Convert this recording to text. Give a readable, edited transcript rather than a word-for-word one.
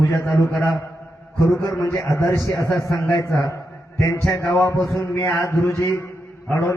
पूजा चालू करा. खरोखर म्हणजे आदर्श असा सांगायचा, त्यांच्या गावापासून मी आज रोजी.